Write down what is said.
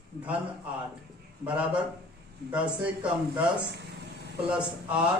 धन 8 बराबर 10 एकम 10 प्लस 8।